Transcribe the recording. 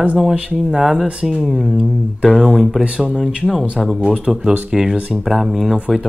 Mas não achei nada assim tão impressionante não, sabe? O gosto dos queijos assim pra mim não foi tão